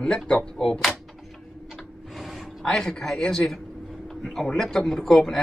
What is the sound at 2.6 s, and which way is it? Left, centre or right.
A man's voice, centre.